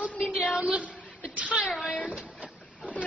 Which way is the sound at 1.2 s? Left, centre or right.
Right.